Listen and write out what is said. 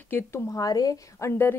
कि तुम्हारे अंडर।